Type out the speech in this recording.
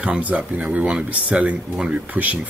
Comes up, you know, we want to be selling, we want to be pushing.